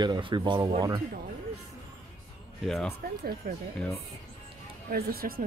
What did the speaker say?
Get a free bottle of water. $42? Yeah. It's expensive for this. Yeah. Or is this just